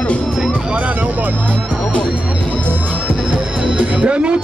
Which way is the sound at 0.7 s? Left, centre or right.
Right.